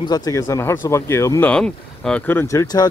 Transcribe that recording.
검사 측에서는 할 수밖에 없는 그런 절차.